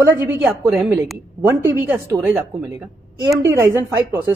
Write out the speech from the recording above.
16 GB की आपको RAM मिलेगी, 1 TB का स्टोरेज आपको मिलेगा, AMD Ryzen 5 processor.